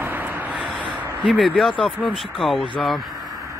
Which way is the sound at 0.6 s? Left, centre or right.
Right.